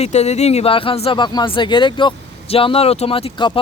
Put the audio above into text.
Dediğim gibi arkanıza bakmanıza gerek yok. Camlar otomatik kapanıyor.